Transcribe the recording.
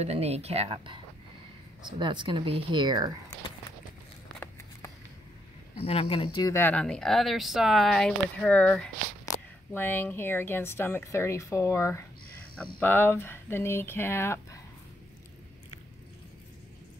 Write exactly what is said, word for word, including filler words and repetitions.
The kneecap. So that's gonna be here. And then I'm gonna do that on the other side with her laying here again, stomach thirty-four, above the kneecap.